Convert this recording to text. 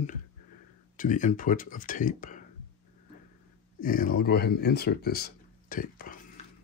To the input of tape. And I'll go ahead and insert this tape.